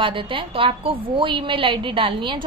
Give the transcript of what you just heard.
देते हैं, तो आपको वो ईमेल आईडी डालनी है जो।